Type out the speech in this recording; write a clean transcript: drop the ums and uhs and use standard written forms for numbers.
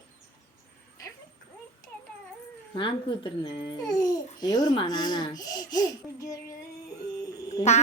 నాన్న కూతురునే. ఎవరు మా నాన్న?